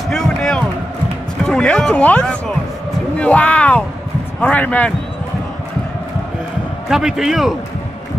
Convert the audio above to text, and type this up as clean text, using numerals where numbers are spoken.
2-0. 2-0 to us? Wow. All right, man. Coming to you.